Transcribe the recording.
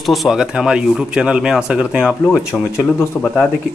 दोस्तों स्वागत है हमारे YouTube channel में। आशा करते हैं आप लोग अच्छे होंगे। चलो दोस्तों बता दें कि